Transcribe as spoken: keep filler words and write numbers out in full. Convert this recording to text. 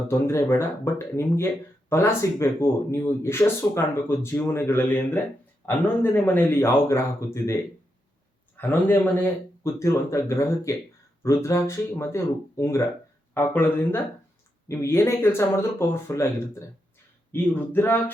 ತೊಂದರೆ ಬೇಡ. ಬಟ್ ನಿಮಗೆ ಫಲ ಸಿಗಬೇಕು, ನೀವು ಯಶಸ್ಸು ಕಾಣಬೇಕು ಜೀವನಗಳಲ್ಲಿ ಅಂದರೆ ಹನ್ನೊಂದನೇ ಮನೆಯಲ್ಲಿ ಯಾವ ಗ್ರಹ ಕೂತಿದೆ, ಹನ್ನೊಂದನೇ ಮನೆ ಕೂತಿರುವಂಥ ಗ್ರಹಕ್ಕೆ ರುದ್ರಾಕ್ಷಿ ಮತ್ತು ಉಂಗುರ ಹಾಕೊಳ್ಳೋದ್ರಿಂದ ನೀವು ಏನೇ ಕೆಲಸ ಮಾಡಿದ್ರೂ ಪವರ್ಫುಲ್ ಆಗಿರುತ್ತೆ. ಈ ರುದ್ರಾಕ್ಷಿ.